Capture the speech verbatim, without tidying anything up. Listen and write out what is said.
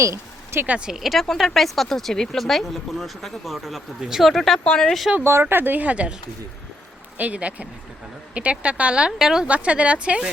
ঠিক আছে, এটা কোনটার প্রাইস কত হচ্ছে বিপ্লব ভাই? ছোটটা হলো পনেরোশো টাকা, বড়টা হলো আপনার দুই হাজার। ছোটটা পনেরোশো, বড়টা দুই হাজার। জি। এই যে দেখেন, একটা কালার। এটা একটা কালার, এরও বাচ্চাদের আছে।